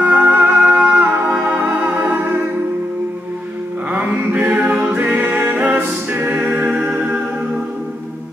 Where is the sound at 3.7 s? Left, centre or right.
Right; by 7.6 s centre.